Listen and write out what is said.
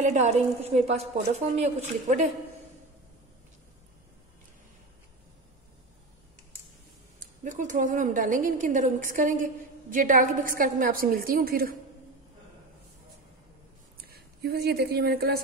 पहले डाल रही हूँ, कुछ मेरे पास पाउडर फॉर्म में या कुछ लिक्विड है। बिल्कुल थोड़ा थोड़ा हम डालेंगे इनके अंदर और मिक्स करेंगे। ये डाल के मिक्स करके मैं आपसे मिलती हूँ फिर। ये देखिए मैंने कलर।